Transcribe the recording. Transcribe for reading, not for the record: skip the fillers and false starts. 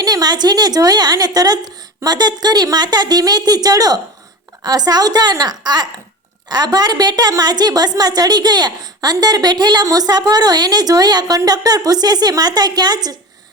એને માજીને જોયા અને તરત મદદ કરી. "માતા, ધીમેથી ચડો, સાવધાન." "આભાર બેટા." માજી બસમાં ચડી ગયા. અંદર બેઠેલા મુસાફરો એને જોયા. કંડક્ટર પૂછે છે, "માતા, ક્યાં?